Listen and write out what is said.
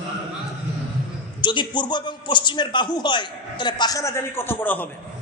যদি পূর্ব এবং পশ্চিমের বাহু হয় তাহলে পাখা না জানি কত বড় হবে।